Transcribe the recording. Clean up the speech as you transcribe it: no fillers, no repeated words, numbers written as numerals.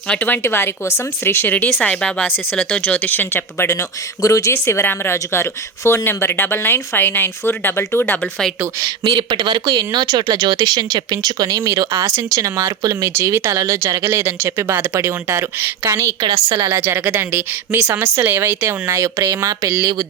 అటువంటి వారి కోసం శ్రీ షిరిడి సాయిబాబా ఆశీస్సులతో జ్యోతిష్యం చెప్పబడును. గురూజీ శివరామరాజు గారు. Phone number 9959422552. మీరు ఇప్పటి వరకు ఎన్నో చోట్ల జ్యోతిష్యం చెప్పించుకొని మీరు ఆశించిన మార్పులు మీ జీవితాలలో జరగలేదని చెప్పి బాధపడి ఉంటారు. కానీ ఇక్కడ అస్సలు అలా జరగదండి. మీ సమస్యలు ఏవైతే ఉన్నాయో ప్రేమ, పెళ్లి,